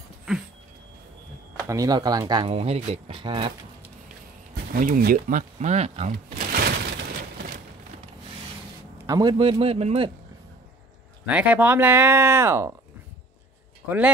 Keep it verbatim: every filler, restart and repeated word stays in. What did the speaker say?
ตอนนี้เรากำลังกางมุ้งให้เด็กๆนะครับ โอ้ยยุงเยอะมากๆเอา เอามืดมืดมืดมันมืด ไหนใครพร้อมแล้ว คนแรก